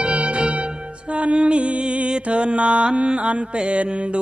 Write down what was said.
ฉันมีเธอนั้นอันเป็น